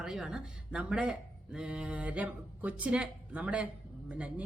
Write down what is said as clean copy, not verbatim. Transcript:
പറയുവാണ്, നമ്മുടെ കൊച്ചിനെ, നമ്മുടെ പിന്നെ.